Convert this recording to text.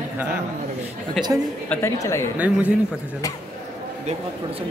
हाँ। अच्छा जी, पता नहीं चला ये? नहीं, मुझे नहीं पता चला। देखो आप थोड़ा सा।